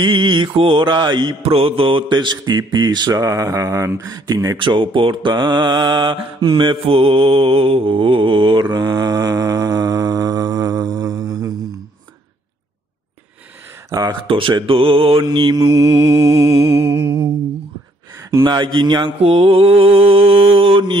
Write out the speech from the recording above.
Χώρα οι προδότες χτυπήσαν την εξωπόρτα με φόρα. Αχ, το σεντόνι μου να γίνει αγχώνι.